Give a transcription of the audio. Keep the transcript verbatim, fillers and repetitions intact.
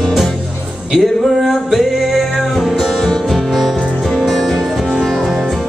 Get where I've been.